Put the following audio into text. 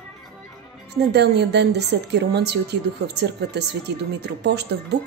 В неделния ден десетки румънци отидоха в църквата Свети Думитру Поща в.